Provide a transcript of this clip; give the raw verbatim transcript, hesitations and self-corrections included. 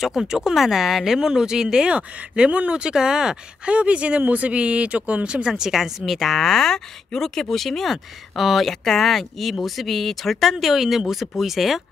조금 조그만한 레몬 로즈인데요. 레몬 로즈가 하엽이 지는 모습이 조금 심상치가 않습니다. 요렇게 보시면 어 약간 이 모습이 절단되어 있는 모습 보이세요?